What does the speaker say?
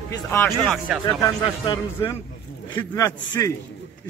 Biz aclıq aksiyasına başlayırıq. Vətəndaşlarımızın xidmətçisiyik.